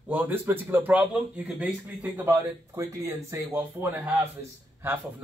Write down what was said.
Well, this particular problem, you can basically think about it quickly and say, well, 4.5 is half of